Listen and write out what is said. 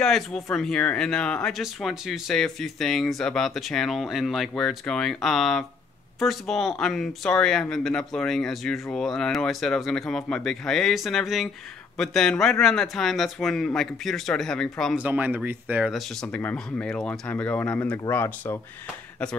Guys, Wolfram here, and I just want to say a few things about the channel and like where it's going. First of all, I'm sorry I haven't been uploading as usual, and I know I said I was going to come off my big hiatus and everything, but then right around that time, that's when my computer started having problems. Don't mind the wreath there. That's just something my mom made a long time ago, and I'm in the garage, so that's where.